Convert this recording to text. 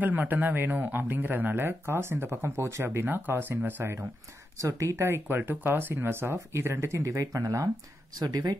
மட்டும்தான் வேணும் அப்படிங்கிறதுனால காஸ் இந்த பக்கம் போச்சு அப்படின்னா காஸ் இன்வெர்ஸ் ஆகிடும். So theta equal to cos inverse of இது ரெண்டுத்தையும் டிவைட் பண்ணலாம். So divide.